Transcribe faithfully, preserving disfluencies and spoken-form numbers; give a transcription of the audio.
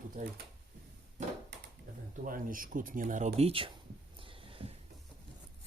Tutaj ewentualnie szkód nie narobić.